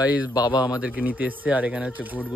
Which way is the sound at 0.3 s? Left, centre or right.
Centre.